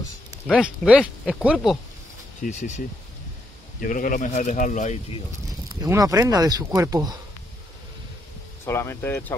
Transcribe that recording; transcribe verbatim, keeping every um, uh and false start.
¿Ves? ¿Ves? Es cuerpo. Sí, sí, sí. Yo creo que lo mejor es dejarlo ahí, tío. Es una prenda de su cuerpo. Solamente.